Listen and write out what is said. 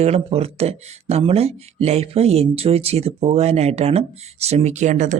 പുറത്ത് നമ്മൾ life enjoy ചെയ്ത് പോകാനായിട്ടാണ് ശ്രമിക്കേണ്ടത്.